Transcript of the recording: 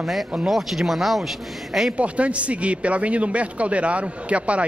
Norte de Manaus, é importante seguir pela Avenida Humberto Calderaro, que é a